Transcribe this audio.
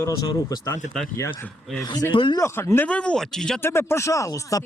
Дорожнього руху, станьте так, як це. Бляха, не виводь, я тебе, пожалуйста.